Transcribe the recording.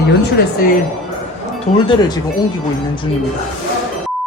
연출에 쓰일 돌들을 지금 옮기고 있는 중입니다.